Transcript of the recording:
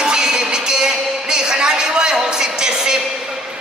40ลิเก นี่คณะนี้เว้ย60 70